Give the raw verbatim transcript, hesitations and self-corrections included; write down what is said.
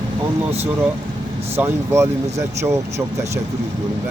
Ondan sonra Sayın Valimize çok çok teşekkür ediyorum.